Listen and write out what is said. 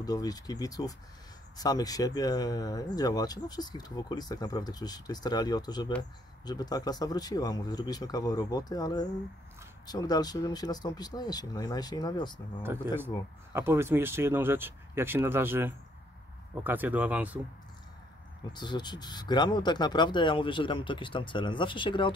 Rudowicz, kibiców, samych siebie, działaczy, no wszystkich tu w okolicy tak naprawdę, którzy się tutaj starali o to, żeby ta klasa wróciła. Mówię, zrobiliśmy kawał roboty, ale ciąg dalszy musi nastąpić na jesień, no i na jesień i na wiosnę. No, tak było. A powiedz mi jeszcze jedną rzecz, jak się nadarzy okazja do awansu? No to znaczy, gramy tak naprawdę, ja mówię, że gramy to jakieś tam cele. Zawsze się gra o